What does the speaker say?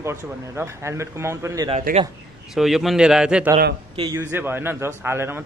गर्छु भनेर हेलमेटको माउन्ट पनि लिएर आएको थिएँ क्या। सो यो पनि लिएर आएको थिएँ, तर केही युजै भएन, जस्ट हालेर।